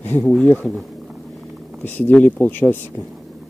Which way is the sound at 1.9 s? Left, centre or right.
Left.